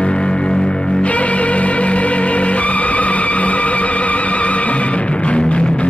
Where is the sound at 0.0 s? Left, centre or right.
Left.